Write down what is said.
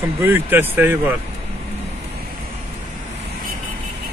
Böyük dəstəyi var.